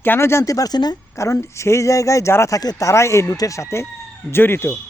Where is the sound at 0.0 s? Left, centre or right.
Left.